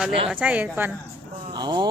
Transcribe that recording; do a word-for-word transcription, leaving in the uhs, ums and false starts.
เอาเลือกเอาใช่ก่อน เอา